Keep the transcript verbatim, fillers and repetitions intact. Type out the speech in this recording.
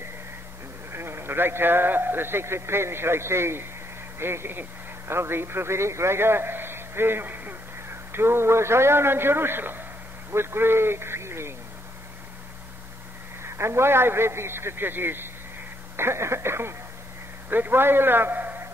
writer, the sacred pen, shall I say, of the prophetic writer, to Zion and Jerusalem with great feeling. And why I've read these scriptures is that while uh,